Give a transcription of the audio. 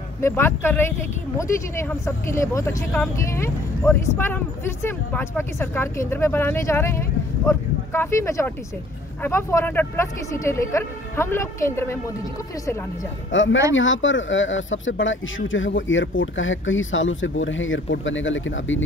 में बात कर रहे थे कि मोदी जी ने हम सबके लिए बहुत अच्छे काम किए हैं और इस बार हम फिर से भाजपा की सरकार केंद्र में बनाने जा रहे हैं और काफ़ी मेजॉरिटी से अबव 400 प्लस की सीटें लेकर हम लोग केंद्र में मोदी जी को फिर से लाने जा रहे हैं। मैडम, यहाँ पर सबसे बड़ा इशू जो है वो एयरपोर्ट का है। कई सालों से बोल रहे हैं एयरपोर्ट बनेगा, लेकिन अभी नहीं।